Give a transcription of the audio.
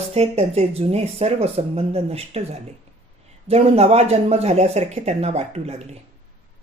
अवस्थेत त्यांचे जुने सर्व संबंध नष्ट झाले. जणू नवा जन्म झाल्यासारखे त्यांना वाटू लागले.